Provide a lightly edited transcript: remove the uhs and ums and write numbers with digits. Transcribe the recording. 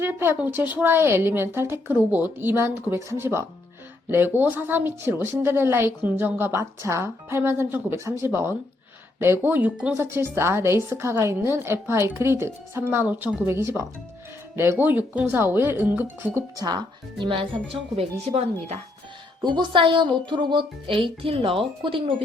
11807 소라의 엘리멘탈 테크 로봇 20,930원, 레고 43275 신데렐라의 궁전과 마차 83,930원, 레고 60474 레이스카가 있는 FI 그리드 35,920원, 레고 60451 응급 구급차 23,920원입니다. 로보사이언 오토로봇 에이틸러 코딩 로비.